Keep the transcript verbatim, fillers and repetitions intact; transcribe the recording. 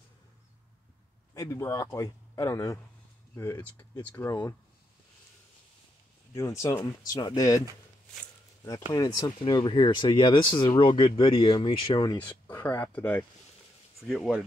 Maybe broccoli. I don't know. But it's, it's growing. Doing something. It's not dead. And I planted something over here. So yeah, this is a real good video of me showing you crap that I forget what it